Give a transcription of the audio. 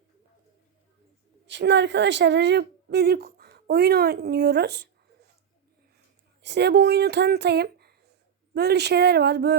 Şimdi arkadaşlar, Recep İvedik oyun oynuyoruz. Size bu oyunu tanıtayım. Böyle şeyler var. Böyle.